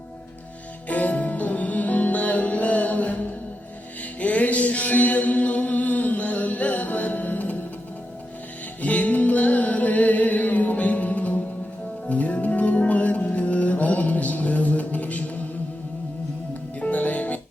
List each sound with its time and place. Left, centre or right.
0.9 s music: left
4.2 s music: left
8.8 s music: left
16.9 s music: left